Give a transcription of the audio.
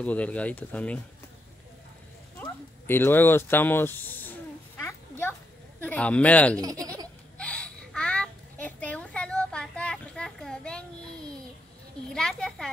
Algo delgadita también. Y luego estamos Ah, yo. A Melanie. Un saludo para todas las personas que nos ven y gracias a